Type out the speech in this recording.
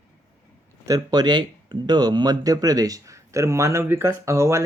तर पर्याय ड, मध्य प्रदेश. तर मानव विकास अहवाल.